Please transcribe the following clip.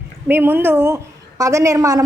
మీ ముందు పద నిర్మాణం.